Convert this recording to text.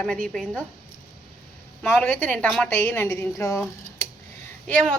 మెదిగిపోయిందో. మామూలుగా అయితే నేను టమాటా వేయనండి దీంట్లో. ఏమో.